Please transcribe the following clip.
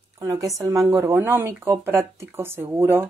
Con lo que es el mango ergonómico, práctico, seguro.